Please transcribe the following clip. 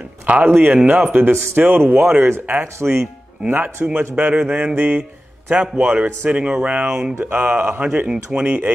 Oddly enough, the distilled water is actually not too much better than the tap water. It's sitting around 128.